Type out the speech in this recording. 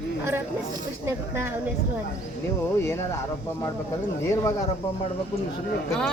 ಅವ್ರ ಅಪ್ಪನ ಹೆಸರು ಕೃಷ್ಣೇಗೌಡ, ಅವನ ಹೆಸರು. ನೀವು ಏನಾರು ಆರೋಪ ಮಾಡ್ಬೇಕಾದ್ರೆ ನೇರವಾಗಿ ಆರೋಪ ಮಾಡಬೇಕು. ನೀವು ಸುಮ್ಮನೆ.